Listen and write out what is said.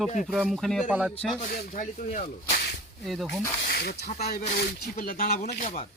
পিঁপড়া মুখে নিয়ে পালাচ্ছে। এই দেখুন। এবার ছাতা, এবার ওই ছিপেলে দাঁড়াবো নাকি আবার?